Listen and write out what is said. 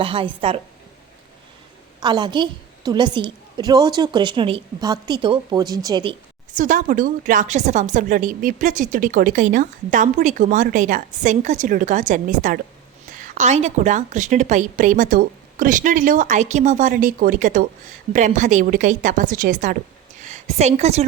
సలహా ఇస్తారు. అలాగే తులసి రోజు కృష్ణుని భక్తితో పూజించేది. సుదాముడు రాక్షస వంశంలోని విప్రచిత్తుడి కొడుకైన దంభుడి కుమారుడైన శంఖచులుడుగా జన్మిస్తాడు. ఆయన కూడా కృష్ణుడిపై ప్రేమతో, కృష్ణుడిలో ఐక్యమవ్వాలనే కోరికతో బ్రహ్మదేవుడికై తపస్సు చేస్తాడు. శంఖచులుడు.